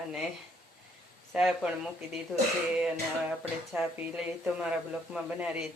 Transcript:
અને ચા પણ મૂકી દીધો છે અને હવે આપણે ચા પી લઈએ. તો મારા બ્લોકમાં બનાવી.